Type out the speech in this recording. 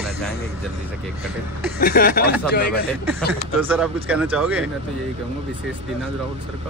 चाहेंगे कि जल्दी से केक कटे और सब में बटे। तो सर आप कुछ कहना चाहोगे? मैं तो यही कहूँगा, विशेष दिन आज राहुल सर का।